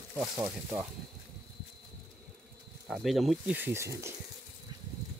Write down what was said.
Olha só, gente, ó. A abelha é muito difícil, gente.